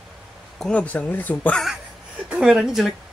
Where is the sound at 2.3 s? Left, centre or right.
Centre.